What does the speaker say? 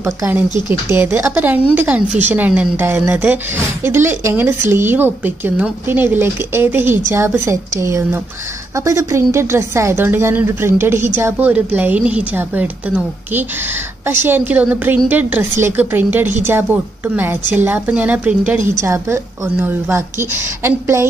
രൂപക്കാണ് എനിക്ക് കിട്ടിയത്. അപ്പോൾ രണ്ട് കൺഫ്യൂഷനാണ് ഉണ്ടായിരുന്നത്, ഇതിൽ എങ്ങനെ സ്ലീവ് ഒപ്പിക്കുന്നു, പിന്നെ ഇതിലേക്ക് ഏത് ഹിജാബ് സെറ്റ് ചെയ്യുന്നു. അപ്പോൾ ഇത് പ്രിൻറ്റഡ് ഡ്രസ്സ് ആയതുകൊണ്ട് ഞാനൊരു പ്രിൻറ്റഡ് ഹിജാബും ഒരു പ്ലെയിൻ ഹിജാബും എടുത്ത് നോക്കി. പക്ഷേ എനിക്ക് തോന്നുന്നു പ്രിൻറ്റഡ് ഡ്രസ്സിലേക്ക് പ്രിൻറ്റഡ് ഹിജാബ് ഒട്ടും മാച്ചില്ല. അപ്പോൾ ഞാൻ ആ പ്രിൻറ്റഡ് ഹിജാബ് ഒന്ന് ഒഴിവാക്കി. And plain